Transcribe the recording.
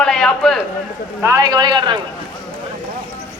அப்பு காளைக்கு வழிகாட்டுறாங்க.